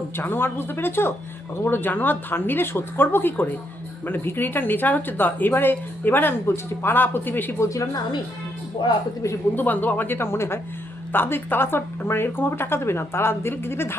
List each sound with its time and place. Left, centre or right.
0.2 s speech: left
7.6 s a woman's voice: left
9.6 s speech: left